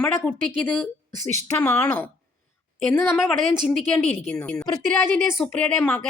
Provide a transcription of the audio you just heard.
നമ്മുടെ കുട്ടിക്കിത് ഇഷ്ടമാണോ എന്ന് നമ്മൾ വളരെയധികം ചിന്തിക്കേണ്ടിയിരിക്കുന്നു. പൃഥ്വിരാജിന്റെ സുപ്രിയയുടെ മകൻ.